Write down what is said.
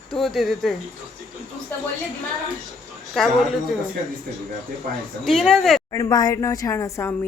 तू होती तिथे. काय बोलली तू? कसं काय दिसतंय तुला ते पाहायचं. तीनच आहेत. आणि बाहेर ना छान असं आम्ही.